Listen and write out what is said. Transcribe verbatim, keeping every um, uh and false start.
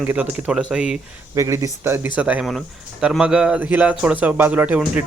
सांगितलं होतं की थोडंसं ही वेगळी दिसत दिसत आहे म्हणून. तर मग अ, हिला थोडंसं बाजूला ठेवून ट्रीटमेंट.